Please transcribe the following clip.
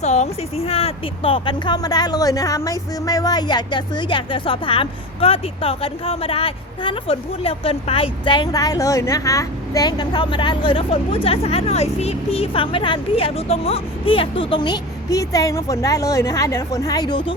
2445 ติดต่อกันเข้ามาได้เลยนะคะ ไม่ซื้อไม่ว่าอยากจะซื้ออยากจะสอบถาม ก็ติดต่อกันเข้ามาได้ ถ้าน้ำฝนพูดเร็วเกินไปแจ้งได้เลยนะคะ แจ้งกันเข้ามาได้เลยน้ำฝนพูดช้าๆหน่อยพี่ฟังไม่ทันพี่อยากดูตรงนู้นพี่อยากดูตรงนี้ พี่แจ้งน้ำฝนได้เลยนะคะ เดี๋ยวน้ำฝนให้ดูทุก